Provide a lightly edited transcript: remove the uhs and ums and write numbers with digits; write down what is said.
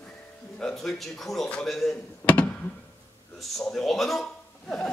Un truc qui coule entre mes veines. Le sang des Romanos.